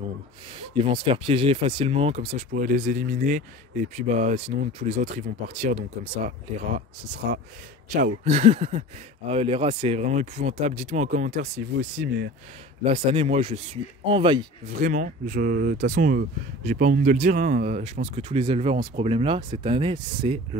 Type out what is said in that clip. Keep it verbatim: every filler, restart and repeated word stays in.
Ils vont se faire piéger facilement, comme ça je pourrais les éliminer. Et puis bah sinon tous les autres ils vont partir, donc comme ça les rats, ce sera ciao. Ah ouais, les rats c'est vraiment épouvantable. Dites-moi en commentaire si vous aussi, mais là cette année moi je suis envahi, vraiment. Je, de toute façon euh, j'ai pas honte de le dire, hein. Je pense que tous les éleveurs ont ce problème là. Cette année c'est